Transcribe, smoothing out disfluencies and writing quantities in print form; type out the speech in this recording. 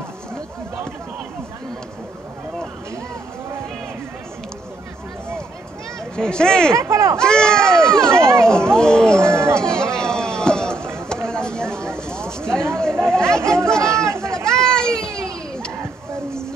Sì, sì! Eccolo! Sì! Dai, che coraggio, dai!